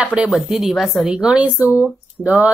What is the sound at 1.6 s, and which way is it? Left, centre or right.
Speech, right.